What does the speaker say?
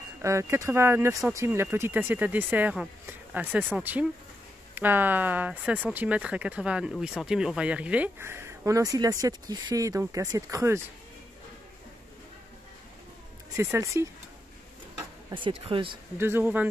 89 centimes la petite assiette à dessert à 16 centimes. À 16 cm et 88 centimes, on va y arriver. On a aussi l'assiette qui fait donc assiette creuse. C'est celle-ci. Assiette creuse, 2,22 €.